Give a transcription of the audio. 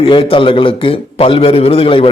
எழுத்தாளர்களுக்கு பல்வேறு விருதுகளை.